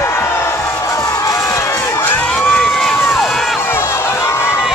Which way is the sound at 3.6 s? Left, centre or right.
Left.